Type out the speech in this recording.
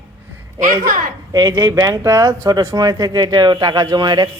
এই যে এই ব্যাংকটা ছোট সময় থেকে এটা টাকা জমায় রাখছে।